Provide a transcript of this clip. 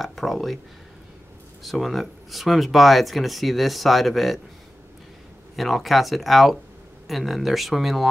Probably. So when it swims by, it's going to see this side of it, and I'll cast it out, and then they're swimming along.